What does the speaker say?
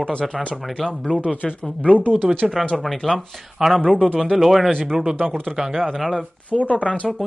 ஃபோட்டோஸை transfer பண்ணிக்கலாம். Bluetooth வச்சு transfer பண்ணிக்கலாம். ஆனால் ப்ளூடூத் வந்து லோ எனர்ஜி ப்ளூடூத் தான் கொடுத்துருக்காங்க. அதனால ஃபோட்டோ ட்ரான்ஸ்ஃபர்.